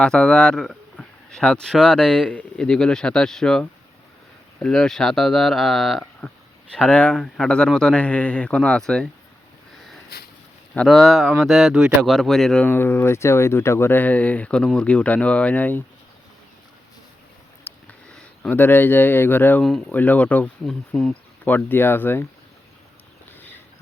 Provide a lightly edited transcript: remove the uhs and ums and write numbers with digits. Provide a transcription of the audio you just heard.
5700, আর এদিকে হলো 2700, হলো 7000, 8500 মতন এখনও আছে। আরও আমাদের দুইটা ঘর পড়ে রয়েছে, ওই দুইটা ঘরে এখনও মুরগি উঠানো হয় নাই। আমাদের এই যে এই ঘরে ওইলো অটো পট দেওয়া আছে।